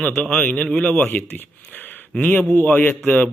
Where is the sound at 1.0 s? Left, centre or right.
Left.